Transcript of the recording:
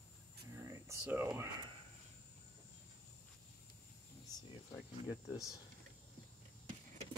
Alright, so let's see if I can get this.